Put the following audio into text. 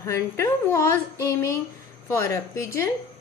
Hunter was aiming for a pigeon.